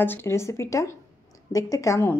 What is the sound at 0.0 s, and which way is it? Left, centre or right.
A woman's voice, left.